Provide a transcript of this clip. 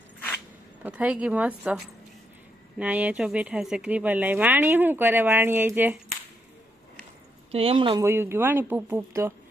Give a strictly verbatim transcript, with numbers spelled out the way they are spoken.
તો થઈ ગઈ મસ્ત. ને અહીંયા જો બેઠા છે કૃપાલ. વાણી શું કરે? વાણી આવી છે તો એમણે વયું ગયું વાણી પૂપ પૂપ તો.